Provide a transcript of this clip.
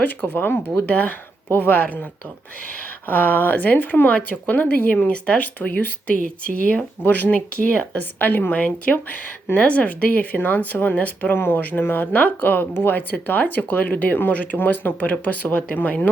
Вам буде повернуто. За інформацією, яку надає Міністерство юстиції, боржники з аліментів не завжди є фінансово неспроможними. Однак бувають ситуації, коли люди можуть умисно переписувати майно.